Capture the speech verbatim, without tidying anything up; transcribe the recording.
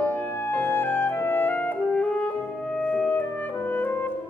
(no speech)